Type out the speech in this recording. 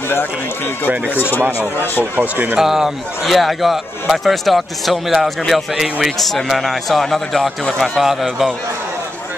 Back. I mean, can you go Brandon Cusimano, full post-game interview. Yeah, I got my first doctor told me that I was going to be out for 8 weeks, and then I saw another doctor with my father about